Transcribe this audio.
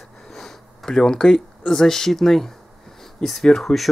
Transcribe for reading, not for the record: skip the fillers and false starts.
Пленкой защитной. И сверху еще.